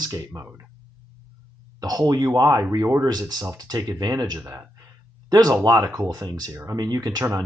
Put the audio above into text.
Landscape mode. The whole UI reorders itself to take advantage of that. There's a lot of cool things here. I mean, you can turn on